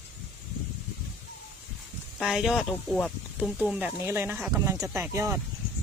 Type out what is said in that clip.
ปลายยอดอวบๆตุมๆแบบนี้เลยนะคะกำลังจะแตกยอด